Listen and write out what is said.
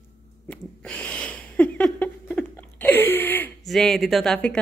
Gente, então tá ficando.